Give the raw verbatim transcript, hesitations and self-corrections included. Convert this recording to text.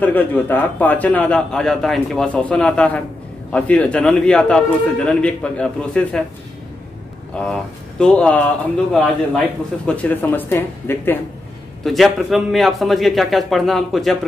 अंतर्गत जो होता है पाचन आ, आ जाता है, इनके बाद श्वसन आता है और फिर जनन भी आता है प्रोसेस, जनन भी एक प्रोसेस है। आ, तो आ, हम लोग आज लाइफ प्रोसेस को अच्छे से समझते हैं, देखते हैं। तो जैव प्रक्रम में आप समझ गए क्या क्या पढ़ना हमको। जैव।